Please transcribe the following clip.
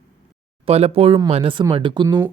പലപ്പോഴും മനസ്സ് മടുക്കുന്നു.